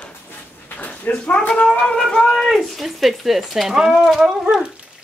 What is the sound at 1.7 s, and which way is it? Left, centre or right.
Speech, centre.